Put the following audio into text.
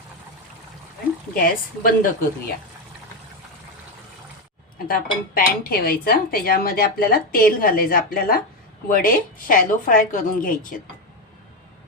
आपण गॅस बंद करूया. आता आपण पॅन ठेवायचा, त्याच्यामध्ये आपल्याला तेल घालायचं. आपल्याला वडे शॅलो फ्राय करून घ्यायचे.